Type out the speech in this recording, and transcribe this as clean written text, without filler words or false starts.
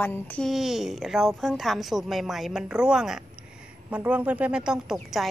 วันที่เราเพิ่งทำสูตรใหม่ๆมันร่วงอ่ะ มันร่วงเพื่อนๆไม่ต้องตกใจ